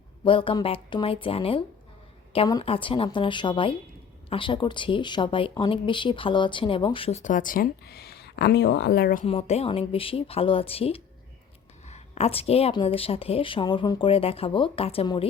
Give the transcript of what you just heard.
Welcome back to my channel. কেমন আছেন আপনারা সবাই? আশা করছি সবাই অনেক বেশি ভালো আছেন এবং সুস্থ আছেন। আমিও আল্লাহর রহমতে অনেক বেশি ভালো আছি। আজকে আপনাদের সাথে সংগ্রহণ করে দেখাবো কাঁচামরিচ।